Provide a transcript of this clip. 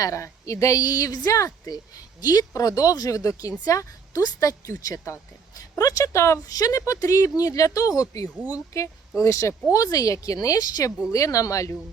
І де її взяти? Дід продовжив до кінця ту статтю читати. Прочитав, що не потрібні для того пігулки, лише пози, які нижче були на малюнку.